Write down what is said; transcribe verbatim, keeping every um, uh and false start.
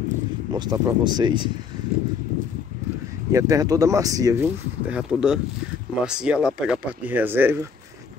Mostrar pra vocês. E a terra toda macia, viu? Terra toda macia, lá pega a parte de reserva.